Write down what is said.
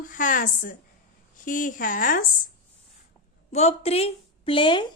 Has. He has. Verb 3, play.